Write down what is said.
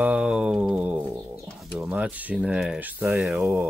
Au, domaćine, šta je ovo?